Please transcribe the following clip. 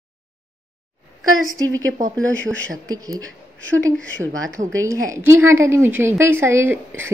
Colors TV के popular show शक्ति की शूटिंग शुरुआत हो गई है। जी हाँ, टेलीविजन कई सारे।